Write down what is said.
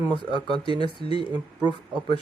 Must continuously improve.